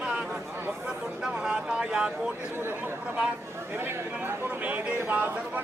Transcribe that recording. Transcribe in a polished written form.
ವಕ್ರತುಂಡ ಮಹಾಕಾಯ ಕೋಟಿ ಸೂರ್ಯಸಮಪ್ರಭಾ ನಿರ್ವಿಘ್ನಂ ಕುರು ಮೇ ದೇವಾ ಸರ್ವ.